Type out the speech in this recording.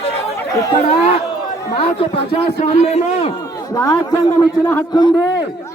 ఇక్కడ మాకు ప్రజాస్వామ్యము రాజ్యాంగం ఇచ్చిన హక్కు ఉంది.